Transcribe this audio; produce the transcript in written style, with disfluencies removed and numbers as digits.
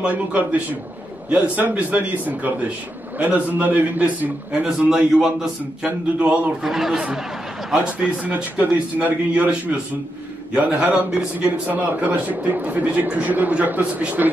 Maymun kardeşim. Ya sen bizden iyisin kardeş. En azından evindesin, en azından yuvandasın, kendi doğal ortamındasın. Aç değilsin, açıkta değilsin, her gün yarışmıyorsun. Yani her an birisi gelip sana arkadaşlık teklif edecek, köşede bucakta sıkıştıracak.